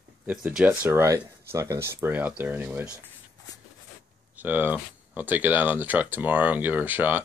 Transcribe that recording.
If the jets are right, it's not going to spray out there anyways. So I'll take it out on the truck tomorrow and give her a shot.